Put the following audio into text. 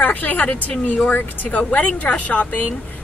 We're actually headed to New York to go wedding dress shopping.